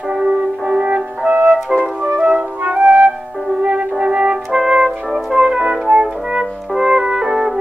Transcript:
(no speech)